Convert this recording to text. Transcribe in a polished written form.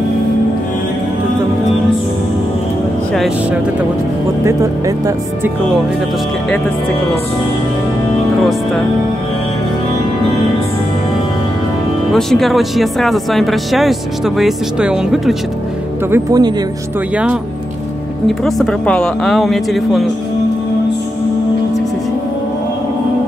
Вот это вот тончайшее, вот это стекло, ребятушки, это стекло. Просто. В общем, короче, я сразу с вами прощаюсь, чтобы, если что, он выключит, то вы поняли, что я не просто пропала, а у меня телефон.